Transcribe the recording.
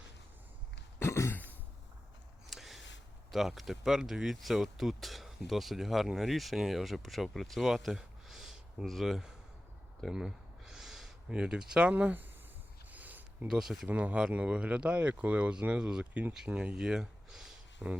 Так, тепер дивіться, отут досить гарне рішення. Я вже почав працювати з тими ялівцями. Досить воно гарно виглядає, коли от знизу закінчення є.